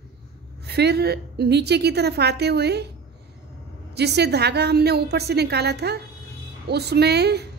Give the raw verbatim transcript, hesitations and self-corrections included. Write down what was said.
फिर नीचे की तरफ आते हुए जिससे धागा हमने ऊपर से निकाला था उसमें।